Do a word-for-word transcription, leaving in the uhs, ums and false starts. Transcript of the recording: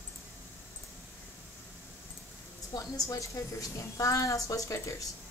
It's wanting to switch characters again. Fine, I'll switch characters.